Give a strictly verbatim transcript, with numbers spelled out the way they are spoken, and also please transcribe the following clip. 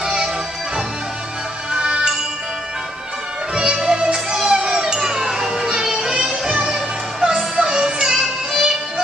(no speech)